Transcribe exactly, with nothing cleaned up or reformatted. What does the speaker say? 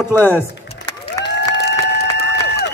Potlesk.